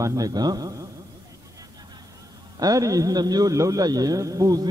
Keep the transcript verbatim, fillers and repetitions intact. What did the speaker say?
တ်နှစ်က အဲ့ဒီနှစ်မျိုးလှုပ်လိုက်ရင် ပူ